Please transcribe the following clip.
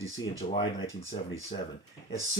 in July 1977. As